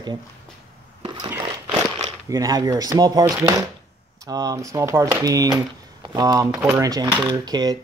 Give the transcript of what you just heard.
You're gonna have your small parts bin. Small parts being 1/4 inch anchor kit.